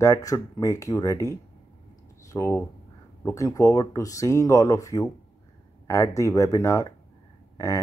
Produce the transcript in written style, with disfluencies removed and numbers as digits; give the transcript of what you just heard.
That should make you ready. So looking forward to seeing all of you at the webinar.